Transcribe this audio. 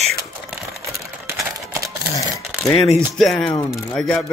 Vanny's down. I got